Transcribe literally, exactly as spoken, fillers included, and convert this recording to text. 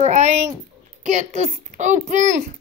Try and get this open.